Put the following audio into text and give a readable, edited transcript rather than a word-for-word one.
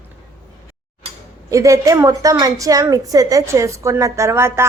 ఇదైతే మొత్తం మంచిగా మిక్స్ అయితే చేసుకున్న తర్వాత.